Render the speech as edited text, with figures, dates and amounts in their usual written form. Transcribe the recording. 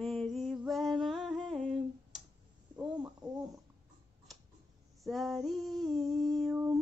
मेरी बहना है। ओ माँ, ओ माँ, सारी।